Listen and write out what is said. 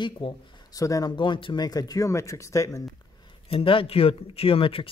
Equal. So then I'm going to make a geometric statement. And that geometric